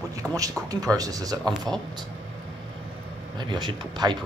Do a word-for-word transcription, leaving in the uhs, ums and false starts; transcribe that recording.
You can watch the cooking process as it unfolds. Maybe I should put paper.